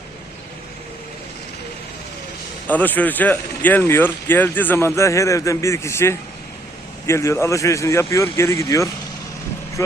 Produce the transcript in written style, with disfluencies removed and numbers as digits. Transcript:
Alışverişe gelmiyor. Geldiği zaman da her evden bir kişi geliyor. Alışverişini yapıyor, geri gidiyor. Şu